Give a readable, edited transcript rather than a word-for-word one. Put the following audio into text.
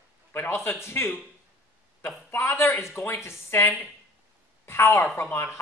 But also, two, the Father is going to send power from on